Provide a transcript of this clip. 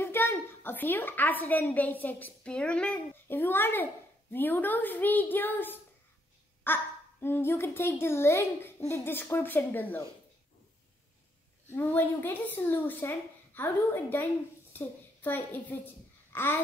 We've done a few acid and base experiments. If you want to view those videos, you can take the link in the description below. When you get a solution, how do you identify if it's